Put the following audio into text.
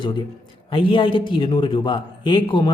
ചോദ്യം: 5200 രൂപ എ,